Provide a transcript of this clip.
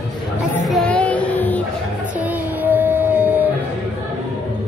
I say to you.